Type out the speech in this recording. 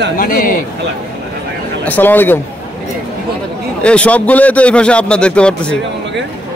মানে আসসালামু আলাইকুম। এই সবগুলোই তো এই পাশে আপনার দেখতে পারতেছি।